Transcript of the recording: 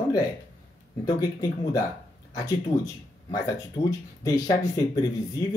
André. Então o que que tem que mudar? Atitude. Mais atitude, deixar de ser previsível.